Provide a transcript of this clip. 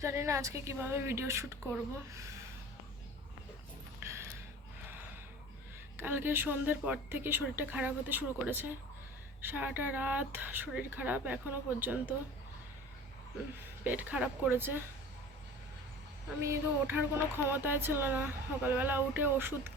জানি না আজকে কিভাবে ভিডিও শ্যুট করব। কালকে সন্ধ্যের পর থেকে শরীরটা খারাপ হতে শুরু করেছে। সারাটা রাত শরীর খারাপ, এখনও পর্যন্ত পেট খারাপ করেছে। আমি তো ওঠার কোনো ক্ষমতাই ছিল না। সকালবেলা উঠে ওষুধ।